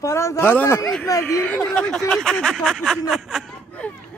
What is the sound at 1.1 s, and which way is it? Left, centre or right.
Speech, left.